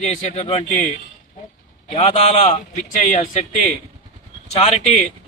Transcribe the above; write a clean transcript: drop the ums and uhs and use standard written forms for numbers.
చేసేటటువంటి యాదాల పిచ్చయ్య శెట్టి చారిటీ.